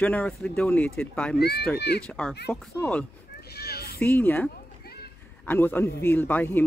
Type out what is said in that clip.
Generously donated by Mr. H.R. Foxall Sr. and was unveiled by him